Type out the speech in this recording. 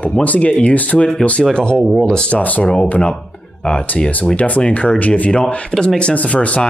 But once you get used to it, you'll see like a whole world of stuff sort of open up to you. So we definitely encourage you, if it doesn't make sense the first time,